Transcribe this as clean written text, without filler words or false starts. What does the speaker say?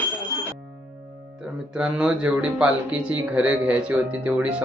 तर मित्रांनो, जेवढी पालखीची घरे घ्यायची होती तेवढी.